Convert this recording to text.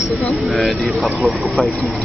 Nee, die gaat geloof ik op 15.